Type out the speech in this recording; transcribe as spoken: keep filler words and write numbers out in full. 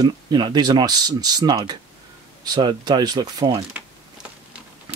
You know, these are nice and snug, so those look fine.